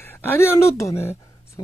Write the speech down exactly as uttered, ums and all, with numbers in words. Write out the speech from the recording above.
アリアンロッドはね、そ